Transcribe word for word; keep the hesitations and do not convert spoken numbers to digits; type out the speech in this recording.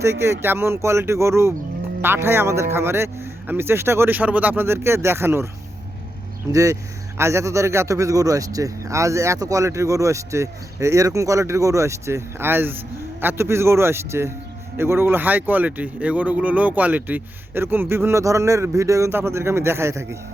থেকে কেমন কোয়ালিটি গরু পাঠাই আমাদের খামারে, আমি চেষ্টা করি সর্বদা আপনাদেরকে দেখানোর যে আজ এত তারিখে এত পিস গরু আসছে, আজ এত কোয়ালিটির গরু আসছে, এরকম কোয়ালিটির গরু আসছে, আজ এত পিস গরু আসছে, এই গরুগুলো হাই কোয়ালিটি, এই গরুগুলো লো কোয়ালিটি, এরকম বিভিন্ন ধরনের ভিডিও কিন্তু আপনাদেরকে আমি দেখাই থাকি।